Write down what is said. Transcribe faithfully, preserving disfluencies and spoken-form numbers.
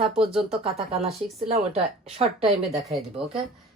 পর্যন্ত কাতাকানা শিখছিলাম, ওটা শর্ট টাইমে দেখাই দিব, ওকে।